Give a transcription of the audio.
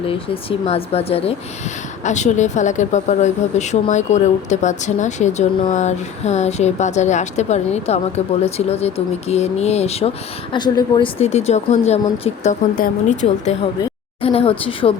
এসেছি মাছ বাজারে। আসলে ফালাকের পাপার ওইভাবে সময় করে উঠতে পারছে না, সেজন্য আর সে বাজারে আসতে পারেনি। তো আমাকে বলেছিল যে তুমি গিয়ে নিয়ে এসো। আসলে পরিস্থিতি যখন যেমন ঠিক তখন তেমনই চলতে হবে। এখানে হচ্ছে সবজি।